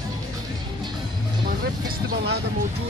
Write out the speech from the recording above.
طبعا Rib Festival هذا موجود.